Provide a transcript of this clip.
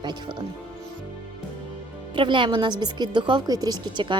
5 хвилин. Відправляємо наш бісквіт в духовку і трішки чекаємо.